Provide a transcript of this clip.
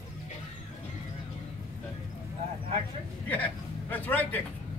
Action? Yeah, that's right, Dick.